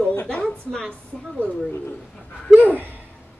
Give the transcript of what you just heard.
That's my salary. Yeah.